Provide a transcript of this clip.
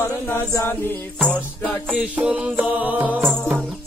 না জানি ফসকা কি সুন্দর।